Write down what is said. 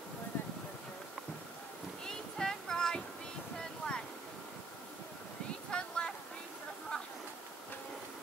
E turn right, B turn left. E turn left, B turn right.